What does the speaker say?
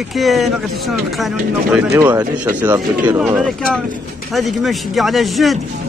كاين غادي القانون. ايوا هادي سيدي ربي كاين. هذيك ماشي كاع على الجهد.